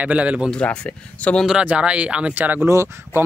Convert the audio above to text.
Available বন্ধুরা আছে। So বন্ধুরা, যারা এই আমের চারাগুলো কম